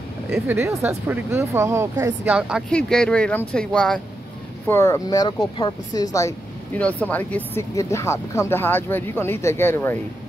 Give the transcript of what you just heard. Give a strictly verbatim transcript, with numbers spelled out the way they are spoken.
If it is, that's pretty good for a whole case. Y'all, I keep Gatorade. I'm gonna tell you why. For medical purposes, like, you know, somebody gets sick, get dehy-, become dehydrated, you're gonna need that Gatorade.